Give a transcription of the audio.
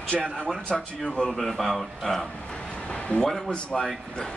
Jen, I want to talk to you a little bit about what it was like.